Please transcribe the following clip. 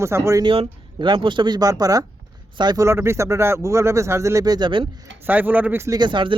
মুসাফর union, গ্রাম post office Barpara. Saiful auto bricks আপনারা Google ম্যাপে search দিলে পেয়ে যাবেন। সাইফুল অটো ব্রিক্স লিখে সার্চ দিলে।